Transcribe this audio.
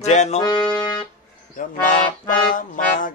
যেন মা পা মা।